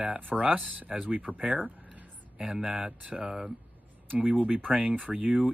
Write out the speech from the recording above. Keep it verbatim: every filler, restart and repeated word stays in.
That for us as we prepare, and that uh, we will be praying for you.